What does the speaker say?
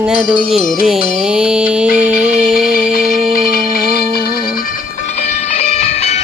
எனதுயிரே.